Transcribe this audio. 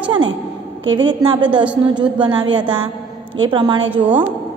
છે ને, કેવી રીતના આપણે 10નું જૂથ બનાવ્યા હતા એ પ્રમાણે જુઓ.